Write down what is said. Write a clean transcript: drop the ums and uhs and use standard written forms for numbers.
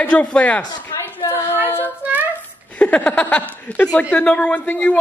Hydro Flask. It's a Hydro Flask? It's like the #1 thing you